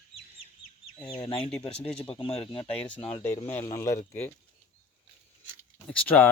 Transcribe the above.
90% பக்கமாக இருக்குங்க. டயர்ஸ் நாலு டயருமே நல்லா இருக்குது. எக்ஸ்ட்ரா.